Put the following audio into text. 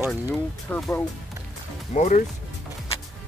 Our new turbo motors.